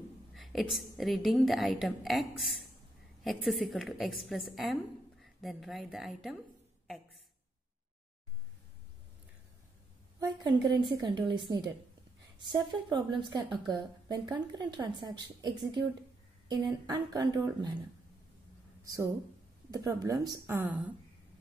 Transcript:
It's reading the item x, x is equal to x plus m, then write the item x. Why concurrency control is needed? Several problems can occur when concurrent transactions execute in an uncontrolled manner. So, the problems are: